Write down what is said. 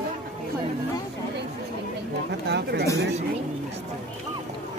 Kolkata Federalist.